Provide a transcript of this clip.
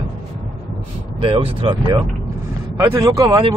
네, 여기서 들어갈게요. 하여튼 효과 많이.